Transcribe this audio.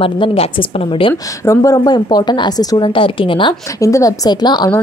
மாதிரி இருந்தால் நீங்கள் அக்சஸ் பண்ண முடியும். ரொம்ப ரொம்ப important. As a ஸ்டூடெண்ட்டாக இருக்கீங்கன்னா இந்த வெப்சைட்டில்.